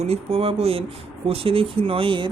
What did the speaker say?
গণিত পড়া বইয়ের কোষে দেখি 9-এর।